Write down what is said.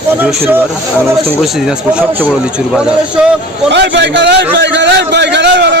বৃহস্পতিবার। আমি অবস্থান করছি দিনাজপুর সবচেয়ে বড় লিচুর বাজার।